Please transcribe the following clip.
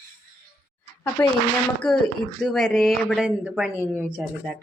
അപ്പോൾ നമുക്ക് ഇതുവരെ ഇവിടെ എന്ത് പണിയെന്ന് ചോദിച്ചാൽ ഇതാട്ടോ.